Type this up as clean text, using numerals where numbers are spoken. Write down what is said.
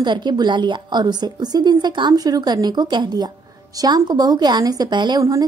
करके बुला लिया और उसे उसी दिन से काम शुरू करने को कह दिया। शाम को बहू के आने से पहले उन्होंने।